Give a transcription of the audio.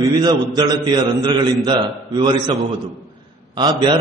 ವಿವಿಧ ಉದ್ದಳತೆಯ ರಂಧ್ರಗಳಿಂದ ವಿವರಿಸಬಹುದು. ಆ.